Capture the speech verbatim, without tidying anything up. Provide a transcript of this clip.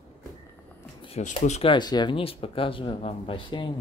Все, спускаюсь я вниз, показываю вам бассейн.